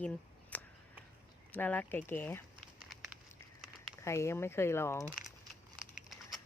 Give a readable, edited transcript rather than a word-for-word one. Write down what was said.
น น่ารักแก่ๆ ใครยังไม่เคยลอง